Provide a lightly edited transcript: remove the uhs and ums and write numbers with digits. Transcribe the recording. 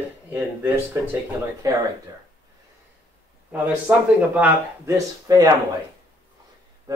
In this particular character. Now there's something about this family.